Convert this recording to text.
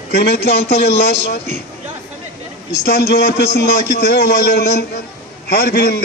Kıymetli Antalyalılar, İslam coğrafyasındaki terör olaylarının her birinde